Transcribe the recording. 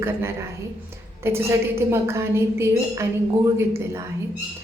करणार आहे. त्याच्यासाठी इथे मखाने, तीळ आणि गूळ घेतलेला आहे.